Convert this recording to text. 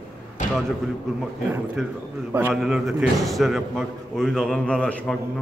Sadece kulüp kurmak değil, otel, mahallelerde tesisler yapmak, oyun alanları açmak.